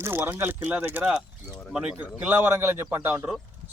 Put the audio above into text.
వరంగల్ కిల్లా దగ్గర మనం ఇక్కడ ఖిలా వరంగల్ అని చెప్పి అంటా ఉంటారు.